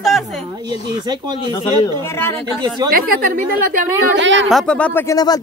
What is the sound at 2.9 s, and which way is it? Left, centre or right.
Speech, right.